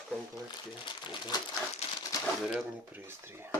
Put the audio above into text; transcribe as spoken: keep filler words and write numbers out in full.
В комплекті йде зарядний пристрій.